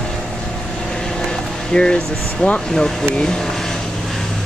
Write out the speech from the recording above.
Here is a swamp milkweed.